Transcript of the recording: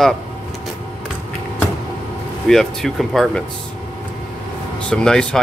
Up, we have two compartments. Some nice high